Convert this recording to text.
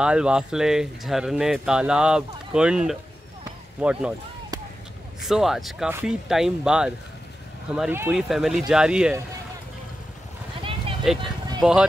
लाल वाफले, झरने, तालाब, कुंड, what not. सो आज काफ़ी टाइम बाद हमारी पूरी फैमिली जा रही है एक बहुत।